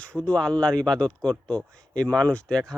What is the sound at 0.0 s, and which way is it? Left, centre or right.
Speech, centre.